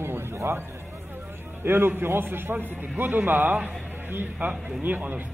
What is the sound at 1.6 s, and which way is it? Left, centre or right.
A man's voice, right.